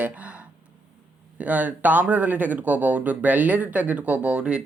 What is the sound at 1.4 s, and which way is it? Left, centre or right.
Speech, right.